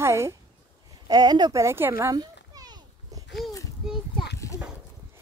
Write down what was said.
Hai. Enda upelekee mama.